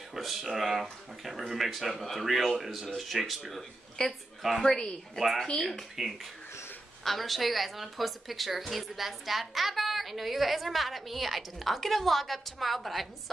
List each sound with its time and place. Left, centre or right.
0.1 s a woman's voice: centre
4.6 s speech: centre
5.2 s a woman's voice: centre